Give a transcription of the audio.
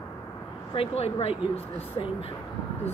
Frank Lloyd Wright used this same